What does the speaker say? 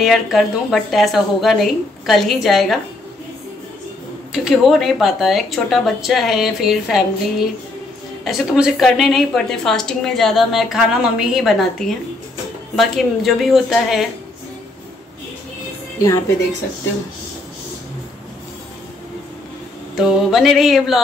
Year कर दूं, but ऐसा होगा नहीं, कल ही जाएगा क्योंकि हो नहीं पाता है। एक छोटा बच्चा है, फिर फैमिली, ऐसे तो मुझे करने नहीं पड़ते। फास्टिंग में ज़्यादा मैं खाना मम्मी ही बनाती हैं, बाकी जो भी होता है यहाँ पे देख सकते हो। तो बने रहिए ब्लॉग।